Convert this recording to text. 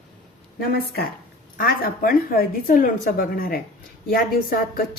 नमस्कार, आज आपण हळदीचं लोणचं बघणार आहे. या दिवसात कच्ची